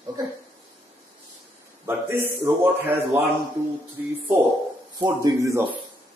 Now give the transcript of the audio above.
Okay. But this robot has 1, 2, 3, 4, 4 degrees of